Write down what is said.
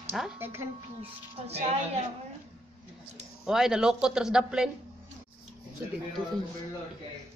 Ha? Daghan piece. Sayang. Oy, nalokot ras daplin. Sa dito.